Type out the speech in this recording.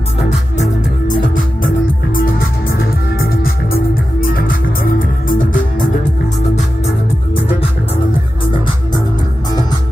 (no speech)